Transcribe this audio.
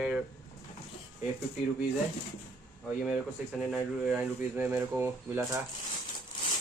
850 rupees है और ये मेरे को 699 रुपीज़ में मेरे को मिला था।